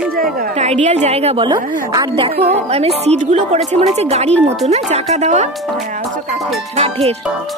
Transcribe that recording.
Ideal জায়গা বলো। আর দেখো মানে সিট গুলো করেছে মনে হচ্ছে গাড়ির মতো না, চাকা দেওয়া, কাঠের।